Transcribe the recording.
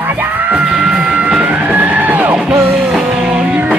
Girl, you're